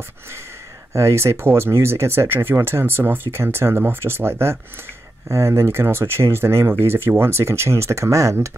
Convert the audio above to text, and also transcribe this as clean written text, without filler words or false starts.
You say pause music, etc. And if you want to turn some off, you can turn them off just like that. And then you can also change the name of these if you want, so you can change the command.